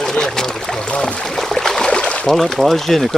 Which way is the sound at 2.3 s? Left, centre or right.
Centre.